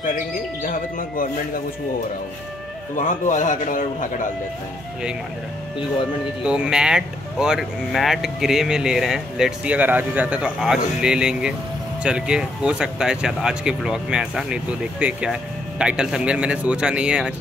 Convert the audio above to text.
करेंगे जहाँ पे तुम्हारा गवर्नमेंट का कुछ वो हो रहा हो, तो वहाँ पे वो आधार कार्ड वाला उठा कर डाल देते हैं। यही मान रहा है। कुछ गवर्नमेंट की चीज़। तो मैट और मैट ग्रे में ले रहे हैं। Let's see अगर आज हो जाता है तो आज ले लेंगे चल के, हो सकता है शायद आज के ब्लॉग में ऐसा, नहीं तो देखते हैं क्या है। टाइटल थंबनेल मैंने सोचा नहीं है आज।